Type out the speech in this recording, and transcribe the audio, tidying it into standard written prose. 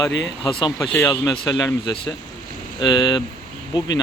Tarihi Hasan Paşa Yazma Eserler Müzesi. Bu bina.